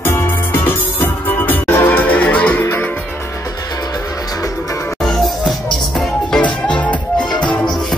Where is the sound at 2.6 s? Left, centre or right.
Left.